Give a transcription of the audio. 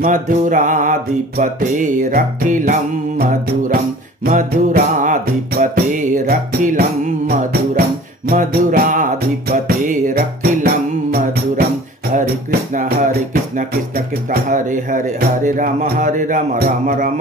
मधुराधिपतेरखिलं मधुरं मधुराधिपतेरखिलं मधुरं मधुराधिपतेरखिलं मधुरं। हरे कृष्ण हरे कृष्ण कृष्ण कृष्ण हरे हरे, हरे राम हरे राम राम राम।